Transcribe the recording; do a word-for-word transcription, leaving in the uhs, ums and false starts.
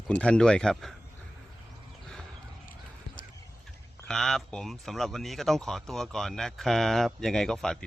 คุณท่านด้วยครับ ครับผมสำหรับวันนี้ก็ต้องขอตัวก่อนนะครับ ยังไงก็ฝากติด